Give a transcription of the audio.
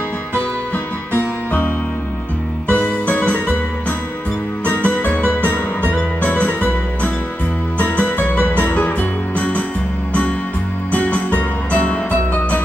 (no speech)